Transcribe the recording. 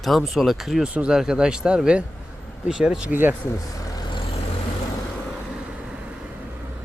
Tam sola kırıyorsunuz arkadaşlar ve dışarı çıkacaksınız.